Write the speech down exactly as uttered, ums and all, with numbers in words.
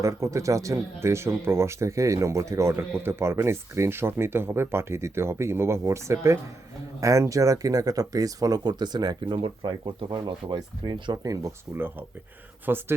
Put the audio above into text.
Order করতে চাচ্ছেন দেশ এবং প্রবাস থেকে, এই নম্বর থেকে অর্ডার করতে পারবেন। স্ক্রিনশট নিতে হবে, পাঠিয়ে দিতে হবে ইমো বা হোয়াটসঅ্যাপে। অ্যান্ড যারা কেনাকাটা পেজ ফলো করতেছেন, একই নম্বর ট্রাই করতে পারেন অথবা স্ক্রিনশট নিয়ে ইনবক্স করলে হবে। ফার্স্টে।